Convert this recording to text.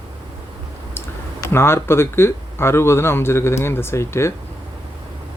40க்கு 60ன்னு அமைஞ்சிருக்குதுங்க இந்த சைட்டு.